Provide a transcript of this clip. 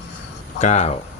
เก้า